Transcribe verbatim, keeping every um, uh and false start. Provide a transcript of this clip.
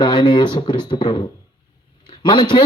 ఆయన యేసుక్రీస్తు ప్రభు. మనం.